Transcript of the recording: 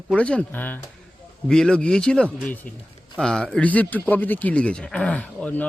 করেছেন? হ্যাঁ। বিএলও গিয়েছিল? গিয়েছিল। রিসিপ্ট কপিতে কি লিখেছে? ও।